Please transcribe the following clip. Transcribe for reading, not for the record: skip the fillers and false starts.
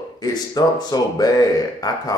It stunk so bad, I called.